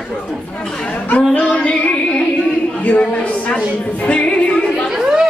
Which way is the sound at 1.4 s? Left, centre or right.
Left.